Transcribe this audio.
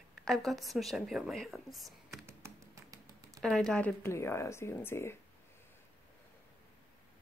I've got some shampoo on my hands. And I dyed it blue, as you can see.